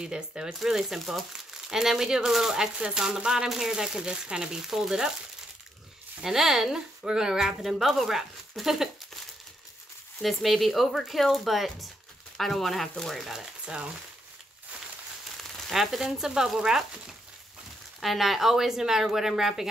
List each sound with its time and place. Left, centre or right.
0.0 s a woman's voice: centre
0.6 s a woman's voice: centre
6.2 s a woman's voice: centre
10.2 s speech: centre
13.2 s a woman's voice: centre
15.6 s a woman's voice: centre
18.0 s a woman's voice: centre